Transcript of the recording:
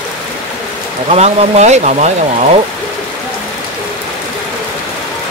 Có bóng mới, bào mới cao mổ.